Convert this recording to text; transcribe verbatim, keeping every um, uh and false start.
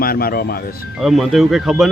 માર મારવામાં આવે છે? હવે મને તો એવું કંઈ ખબર.